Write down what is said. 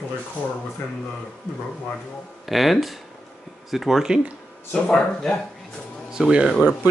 Core within the rote module. And is it working? So far, yeah. So we're